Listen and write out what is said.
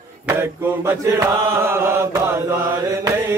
میکوں ٻچڑا بازار نہیں۔